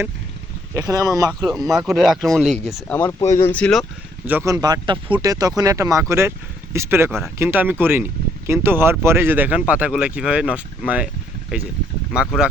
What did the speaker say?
এখানে আমার মাকড়ের আক্রমণ লেগে গেছে। আমার প্রয়োজন ছিল যখন বাটটা ফুটে তখন একটা মাকড়ের স্প্রে করা, কিন্তু আমি করিনি। কিন্তু হওয়ার পরে যে দেখেন পাতাগুলো কীভাবে নষ্ট, মানে এই যে মাকড়।